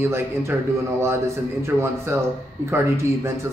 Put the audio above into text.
Like Inter doing a lot of this, and Inter want to sell Icardi to Juventus.